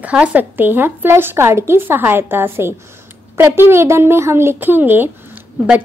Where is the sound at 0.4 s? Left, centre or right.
Right.